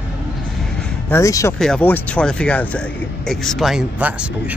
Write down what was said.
Now this shop here, I've always tried to figure out how to explain that sports shop.